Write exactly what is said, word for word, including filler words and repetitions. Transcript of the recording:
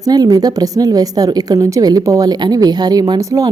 ప్రశ్నల మీద ప్రశ్నలు వేస్తారు, ఇక్కడ నుంచి వెళ్ళిపోవాలి అని విహారీ మనసులో.